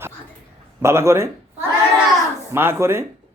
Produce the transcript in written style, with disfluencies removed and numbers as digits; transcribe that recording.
বাবা করে? মা করে?